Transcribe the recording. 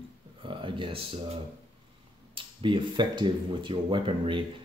I guess, be effective with your weaponry.